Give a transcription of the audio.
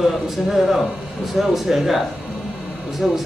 Usaha tau. Usaha-usaha kak. Usaha-usaha.